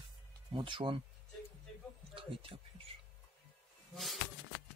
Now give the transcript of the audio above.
Umut şu an kayıt yapıyor.